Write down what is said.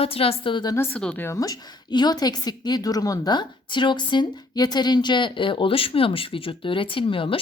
Guatr hastalığı da nasıl oluyormuş? İyot eksikliği durumunda tiroksin yeterince oluşmuyormuş vücutta, üretilmiyormuş.